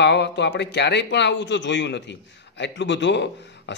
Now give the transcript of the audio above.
તો આપણે ક્યારેય પણ આવું તો જોયું નથી. એટલું બધું.